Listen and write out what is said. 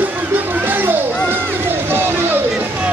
Super Duper Bagels.